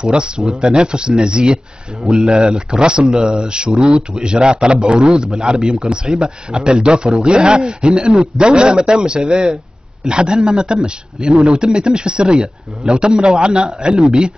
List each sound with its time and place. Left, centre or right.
0.0 s a man's voice: right